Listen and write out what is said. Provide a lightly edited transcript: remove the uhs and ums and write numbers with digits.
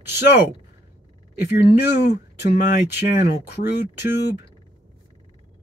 So, if you're new to my channel, CrudeTube,